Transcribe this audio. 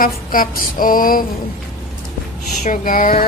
Half cups of sugar.